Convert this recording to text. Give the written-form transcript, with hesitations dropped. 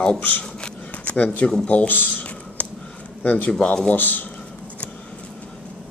Alps, then 2 Compulse, then 2 Bottomless.